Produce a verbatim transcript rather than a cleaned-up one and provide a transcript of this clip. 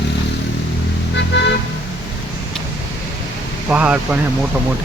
પહાડ પણ હે મોટો મોટો.